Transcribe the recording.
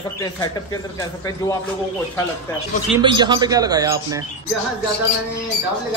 सकते हैं, सेटअप के अंदर कह सकते हैं, जो आप लोगों को अच्छा लगता है। वसीम भाई यहाँ पे क्या लगाया आपने? यहाँ ज्यादा मैंने डव।